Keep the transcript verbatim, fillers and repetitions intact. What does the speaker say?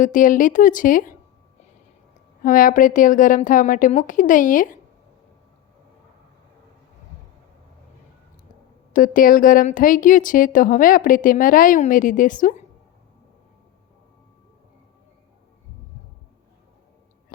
તેલ લીધું છે. હવે આપણે તેલ ગરમ થવા માટે મૂકી દઈએ. તો તેલ ગરમ થઈ ગયું છે, તો હવે આપણે તેમાં રાઈ ઉમેરી દઈશું.